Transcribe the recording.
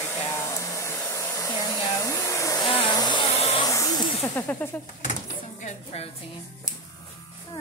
Out. Here we go. Some good protein.